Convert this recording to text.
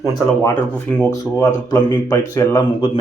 ಒಂದ್ಸಲ water proofing works, ಅದ್ರ plumbing pipes ಎಲ್ಲ ಮುಗಿದ್ಮೇಲೆ.